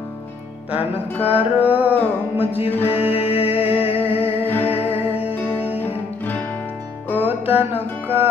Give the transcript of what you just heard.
Taneh Karo mejile, o taneh.